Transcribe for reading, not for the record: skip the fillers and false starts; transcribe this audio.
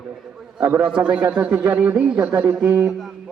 আমরা আপনাদের কাছে জানিয়ে দিই, যথারীতি।